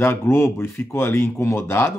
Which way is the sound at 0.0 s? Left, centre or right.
Left.